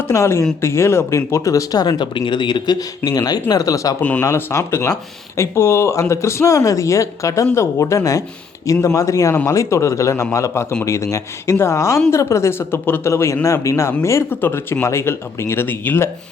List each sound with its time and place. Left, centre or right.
0.0 s speech: left
4.2 s speech: left